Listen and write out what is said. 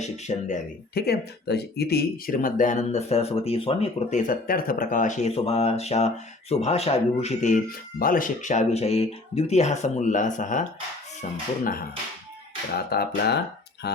शिक्षण द्यावे. ठीक आहे. तर इति श्रीमद्दयानंद सरस्वती स्वामी कृते सत्यार्थ प्रकाशे सुभाषा विभूषिते बालशिक्षा विषये द्वितीय समुल्लासः संपूर्ण. तर आता आपला हा.